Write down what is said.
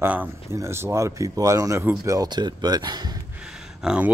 You know, there's a lot of people. I don't know who built it, but we'll